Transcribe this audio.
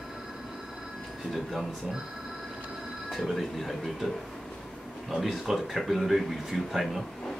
See the gums, huh? Check whether it's dehydrated. Now this is called the capillary refill time. Huh?